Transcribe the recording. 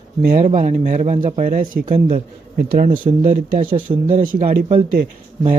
मेहरबान आणि मेहरबानचा पैरा आहे सिकंदर. मित्रांनो, सुंदररित्या अशा सुंदर अशी गाडी पलते.